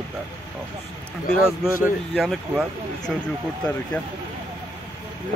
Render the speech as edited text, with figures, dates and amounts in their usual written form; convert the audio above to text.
Biraz böyle bir yanık var çocuğu kurtarırken.